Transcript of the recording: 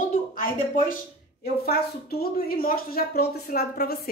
Aí depois eu faço tudo e mostro já pronto esse lado pra você.